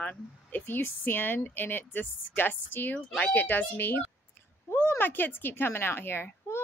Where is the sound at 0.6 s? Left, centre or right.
Left.